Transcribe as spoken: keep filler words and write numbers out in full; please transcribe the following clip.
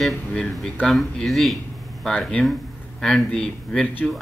Will become easy for him and the virtue.